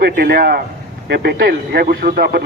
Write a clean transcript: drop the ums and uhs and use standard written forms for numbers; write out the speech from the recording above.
भेटेल या गोष्टी सुद्धा आपण.